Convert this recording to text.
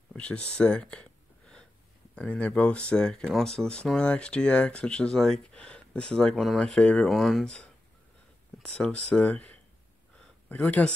Which is sick. I mean, they're both sick. And also the Snorlax GX, which is like, this is like one of my favorite ones. It's so sick. Like, look how